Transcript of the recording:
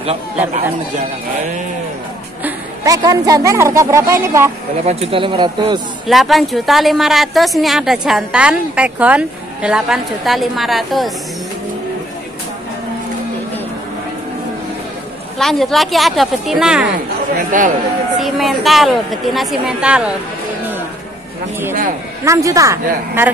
Bentar, bentar. Pegon jantan harga berapa ini, Pak? 8.500.000. 8.500.000 ini ada jantan pegon 8.500.000. Lanjut lagi ada betina. Simental. Simental, betina simental ini. 6 juta. 6 juta. Ya. Harga.